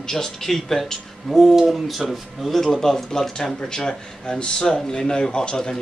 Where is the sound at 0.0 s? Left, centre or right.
Centre.